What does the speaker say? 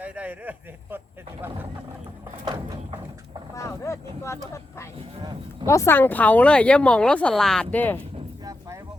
ได้เด้อเดี๋ยวทดได้สิว่า เปล่าเด้อตีก่อนบ่ทันไป เราสั่งเผาเลยอย่ามองเราสลัดเด้ อย่าไปบ่